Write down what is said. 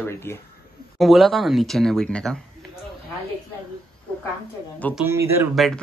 बैठी है. वो बोला था ना नीचे नहीं बैठने का. हाँ, लेकिन अभी वो काम चला. तो तुम इधर बेड.